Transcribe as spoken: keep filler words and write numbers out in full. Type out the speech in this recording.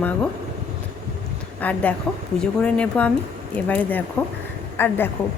মাগো। আর দেখো পুজো করে নেব আমি এবারে। দেখো, আর দেখো।